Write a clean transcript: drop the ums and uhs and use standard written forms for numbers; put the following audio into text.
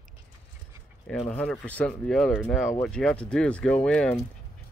and 100% of the other. Now what you have to do is go in.